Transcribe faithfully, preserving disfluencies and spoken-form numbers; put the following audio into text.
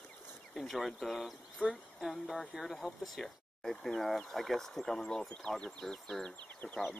Enjoyed the fruit and are here to help this year. I've been, uh, I guess, take on the role of photographer for, for Crop.